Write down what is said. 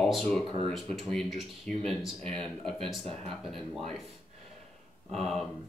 Also occurs between just humans and events that happen in life.